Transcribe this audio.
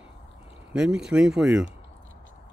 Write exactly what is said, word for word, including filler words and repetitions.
Let me clean for you.